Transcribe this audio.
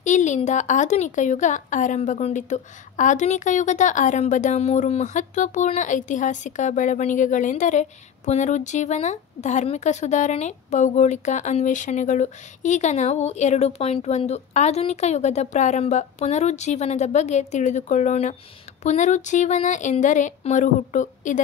ಇಲ್ಲಿಂದ ಆಧುನಿಕ ಯುಗ ಆರಂಭಗೊಂಡಿತು. ಆಧುನಿಕ ಯುಗದ ಆರಂಭದ ಮೂರು ಮಹತ್ವಪೂರ್ಣ ಐತಿಹಾಸಿಕ ಬೆಳವಣಿಗೆಗಳೆಂದರೆ ಪುನರುಜ್ಜೀವನ, ಧಾರ್ಮಿಕ ಸುಧಾರಣೆ, ಭೌಗೋಳಿಕ ಅನ್ವೇಷಣೆಗಳು. ಈಗ ನಾವು 2.1 ಆಧುನಿಕ ಯುಗದ ಪ್ರಾರಂಭ ಪುನರುಜ್ಜೀವನದ ಬಗ್ಗೆ ತಿಳಿದುಕೊಳ್ಳೋಣ. ಪುನರುಜ್ಜೀವನ ಎಂದರೆ ಮರುಹುಟ್ಟು.